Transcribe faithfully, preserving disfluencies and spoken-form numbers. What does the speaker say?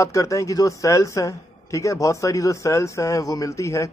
बात करते हैं कि जो सेल्स हैं, ठीक है, बहुत सारी जो सेल्स हैं वो मिलती है।